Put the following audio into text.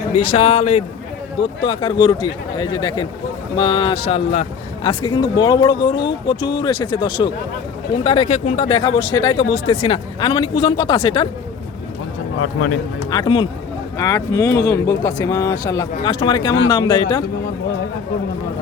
বিশাল এই দত্ত আকার গরুটি, এই যে দেখেন মাশাল্লাহ। আজকে কিন্তু বড় বড় গরু প্রচুর এসেছে দর্শক। কোনটা রেখে কোনটা দেখাবো সেটাই তো বুঝতেছি না। আনুমানিক ওজন কত আছে এটার? 8 মানে। 8 মন, 8 মন ওজন বলতাছে মাশাল্লাহ। কাস্টমারে কেমন দাম দেয় এটা?